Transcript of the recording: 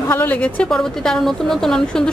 ভালো লেগেছে। পরবর্তীতে আরো নতুন নতুন অনেক সুন্দর।